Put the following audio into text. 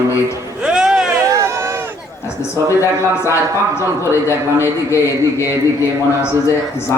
Minute. আজকে ছবি দেখলাম 4-5 জন করে দেখলাম, এদিকে এদিকে এদিকে, মনে হচ্ছে যে।